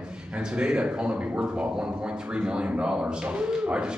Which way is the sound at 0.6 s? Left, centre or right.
Right.